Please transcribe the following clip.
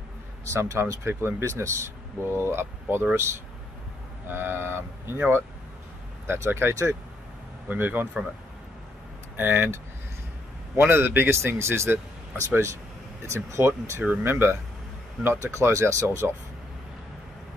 Sometimes people in business will bother us. You know what? That's okay too. We move on from it. And one of the biggest things is that I suppose it's important to remember not to close ourselves off.